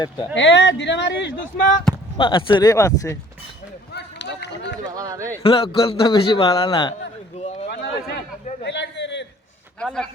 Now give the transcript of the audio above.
এ ধীরে মারিস দুসমা। মারছে রে মারছে, লক্ষণ তো বেশি ভালো না।